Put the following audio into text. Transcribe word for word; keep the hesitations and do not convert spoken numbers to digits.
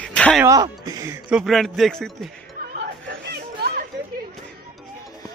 So friends देख सकते हैं।